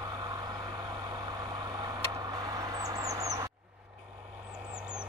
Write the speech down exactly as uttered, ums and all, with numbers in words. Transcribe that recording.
(no speech)